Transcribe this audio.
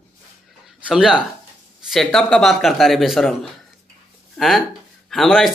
समझा? सेटअप का बात करता रे बेशरम, हैं? हमारा।